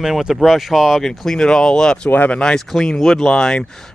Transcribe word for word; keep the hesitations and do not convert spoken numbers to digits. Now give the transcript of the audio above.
In with the brush hog and clean it all up so we'll have a nice clean wood line.